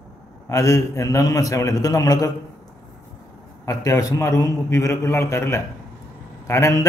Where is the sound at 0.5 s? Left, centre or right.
Left.